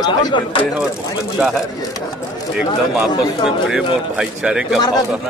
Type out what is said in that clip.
देते हैं और बहुत अच्छा है, एकदम आपस में प्रेम और भाईचारे का भाव रहना।